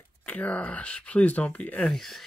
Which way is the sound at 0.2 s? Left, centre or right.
Left.